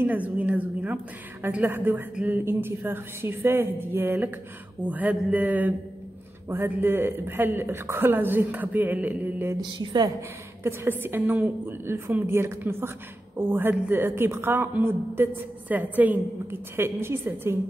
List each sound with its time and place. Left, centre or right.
0.0 s a woman's voice: right
9.6 s a woman's voice: right
10.6 s a woman's voice: right